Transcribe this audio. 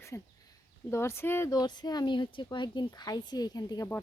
ধরছে ধরছে, আমি হচ্ছে কয়েকদিন খাইছি এইখান থেকে।